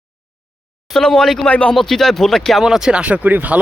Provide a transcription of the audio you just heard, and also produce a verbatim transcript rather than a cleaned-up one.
আসসালামু আলাইকুম, আমি মোহাম্মদ হৃদয়। ভোলা কেমন আছেন? আশা করি ভালো।